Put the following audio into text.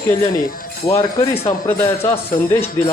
केल्याने वारकरी संप्रदायाचा संदेश दिला.